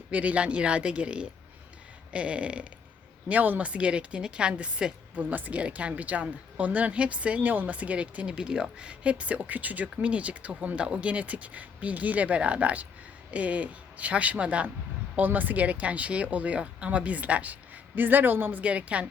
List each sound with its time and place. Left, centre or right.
0.1 s a woman's voice: right
3.2 s speech: right
3.7 s a woman's voice: right
5.3 s a woman's voice: right
15.1 s a woman's voice: right
18.6 s a woman's voice: right